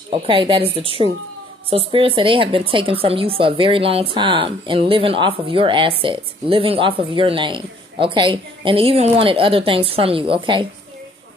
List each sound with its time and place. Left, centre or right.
0.1 s speech: right